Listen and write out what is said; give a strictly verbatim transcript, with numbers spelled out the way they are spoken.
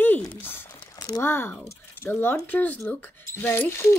These. Wow, the launchers look very cool.